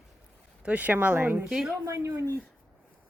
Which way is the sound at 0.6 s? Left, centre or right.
Right.